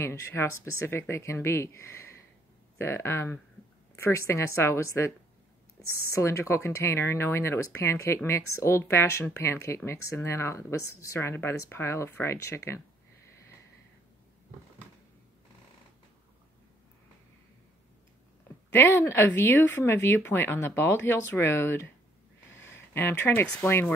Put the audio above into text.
How specific they can be. The first thing I saw was the cylindrical container, knowing that it was pancake mix, old-fashioned pancake mix, and then I was surrounded by this pile of fried chicken. Then a view from a viewpoint on the Bald Hills Road, and I'm trying to explain where